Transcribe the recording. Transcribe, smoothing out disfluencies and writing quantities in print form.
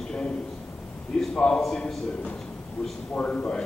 Exchanges. These policy decisions were supported by